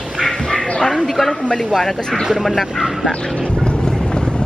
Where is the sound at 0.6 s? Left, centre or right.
Left.